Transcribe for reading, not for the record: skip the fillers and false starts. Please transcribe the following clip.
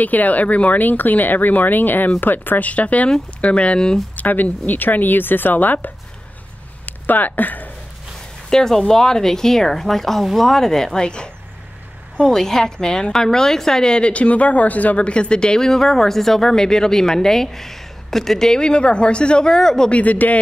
Take it out every morning, clean it every morning, and put fresh stuff in. And then I've been trying to use this all up, but there's a lot of it here, like a lot of it, like holy heck, man. I'm really excited to move our horses over because the day we move our horses over, maybe it'll be Monday, but the day we move our horses over will be the day.